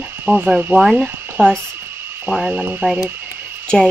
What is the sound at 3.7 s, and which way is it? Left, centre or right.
Speech, centre.